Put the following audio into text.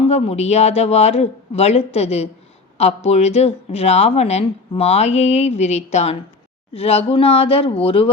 முடியாதவாறு வலுத்தது. அப்பொழுது இராவணன் மாயையை விரித்தான். ரகுநாதர்.